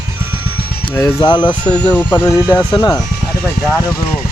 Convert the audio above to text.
এই জাল আছে যে উপরে রিডে আছে না? আরে ভাই, যার হবে।